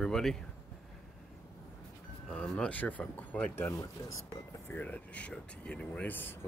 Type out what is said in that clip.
Everybody. I'm not sure if I'm quite done with this, but I figured I'd just show it to you anyways.